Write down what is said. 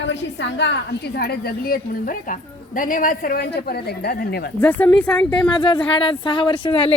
वर्षी सांगा आमची झाडं जगली आहेत म्हणून, बरं का. धन्यवाद सर्वांचे, परत एकदा धन्यवाद. जसं मी सांगते, माझं झाड आज 6 वर्ष झाले.